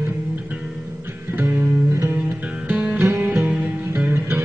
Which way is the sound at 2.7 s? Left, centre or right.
Centre.